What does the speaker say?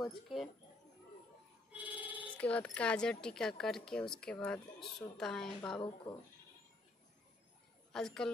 पोंछ के उसके बाद काजर टीका करके उसके बाद सुताएं बाबू को। आजकल।